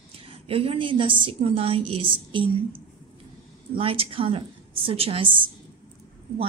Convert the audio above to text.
Usually the signal line is in light color, such as